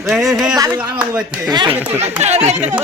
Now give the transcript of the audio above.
হ্যাঁ, আমাকে বাড়িতে।